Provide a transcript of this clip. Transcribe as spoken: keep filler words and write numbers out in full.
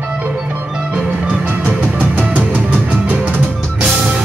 (no speech)